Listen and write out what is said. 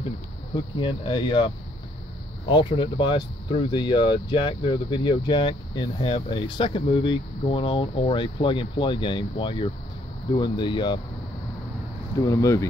You can hook in a alternate device through the jack there, the video jack, and have a second movie going on or a plug-and-play game while you're doing a movie.